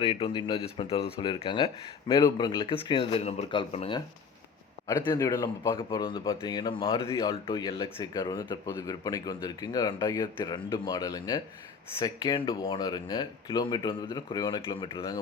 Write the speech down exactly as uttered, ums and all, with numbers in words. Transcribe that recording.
Rate வந்து இன்னும் adjust பண்ணி தரது சொல்லியிருக்காங்க. மேலும் விவரங்களுக்கு ஸ்க்ரீனில் தெரிய நம்பர் கால் பண்ணுங்கள். அடுத்து இந்த வீடியோ நம்ம பார்க்க போகிறது வந்து பார்த்தீங்கன்னா மாருதி ஆல்டோ எல்எக்ஸ்ஐ கார் வந்து தற்போது விற்பனைக்கு வந்திருக்குங்க. ரெண்டாயிரத்தி ரெண்டு மாடலுங்க. செகண்ட் ஓனருங்க. கிலோமீட்டர் வந்து பார்த்தீங்கன்னா குறைவான கிலோமீட்டர் தாங்க.